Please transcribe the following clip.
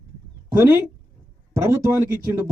కొని ప్రభుత్వానికి ఇచ్చిండు.